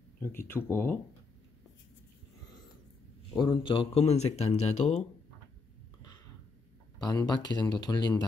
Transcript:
여기 두고 오른쪽 검은색 단자도 반 바퀴 정도 돌린.